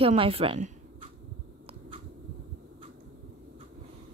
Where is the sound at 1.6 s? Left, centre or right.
Centre.